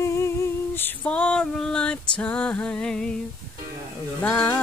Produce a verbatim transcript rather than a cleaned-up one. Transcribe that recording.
Wish for a lifetime of love.